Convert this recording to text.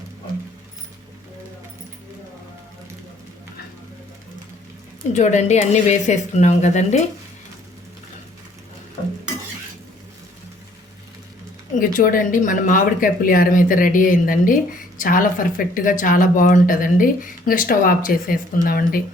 చూడండి, అన్నీ వేసేసుకున్నాం కదండి. ఇంక చూడండి, మన మామిడికాయ పులిహారం అయితే రెడీ అయిందండి. చాలా పర్ఫెక్ట్గా చాలా బాగుంటుందండి. ఇంకా స్టవ్ ఆఫ్ చేసేసుకుందామండి.